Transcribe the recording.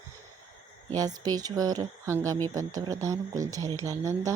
याच पेजवर हंगामी पंतप्रधान गुलझारीलाल नंदा.